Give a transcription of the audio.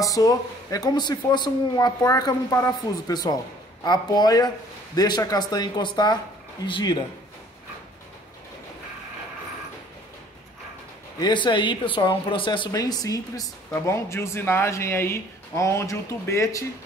Passou, é como se fosse uma porca num parafuso, pessoal. Apoia, deixa a castanha encostar e gira. Esse aí, pessoal, é um processo bem simples, tá bom? De usinagem aí, onde o tubete